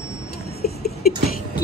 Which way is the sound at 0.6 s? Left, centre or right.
Left.